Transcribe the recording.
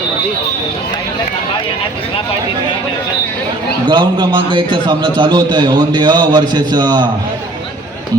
Ground क्रमांक 1चा सामना चालू होत आहे. ओंदे अ वर्सेस.